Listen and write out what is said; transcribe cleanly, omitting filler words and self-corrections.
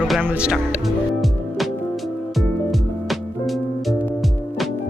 Program will start.